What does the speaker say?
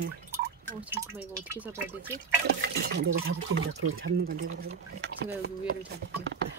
잠깐만, 이거 어떻게 잡아야 되지? 자, 내가 잡을게. 이제 그거 잡는 건 내가 잡을게. 제가 여기 위에를 잡을게요.